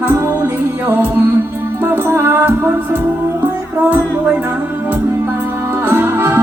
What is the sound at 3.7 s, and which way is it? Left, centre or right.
Music, right.